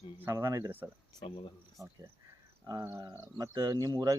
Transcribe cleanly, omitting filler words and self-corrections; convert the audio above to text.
ಸಮಾಧಾನ ಇದ್ರಿ ಸರ್? ಸಮಾಧಾನ. ಓಕೆ. ಮತ್ತು ನಿಮ್ಮ ಊರಾಗ.